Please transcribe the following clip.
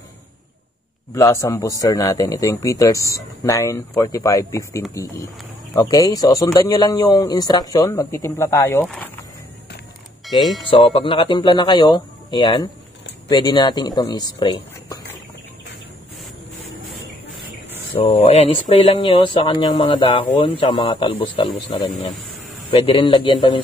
Blossom Booster natin. Ito yung Peters 945 15 TE. Okay, so sundan nyo lang yung instruction. Magtitimpla tayo. Okay, so pag nakatimpla na kayo, ayan, pwede natin itong i-spray. So, ayan, spray lang nyo sa kanyang mga dahon, tsaka mga talbos-talbos na ganyan. Pwede rin lagyan pa.